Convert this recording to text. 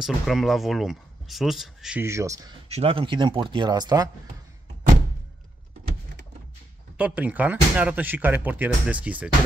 Să lucrăm la volum, sus și jos. Și dacă închidem portiera asta, tot prin can ne arată și care portiere sunt deschise. Cele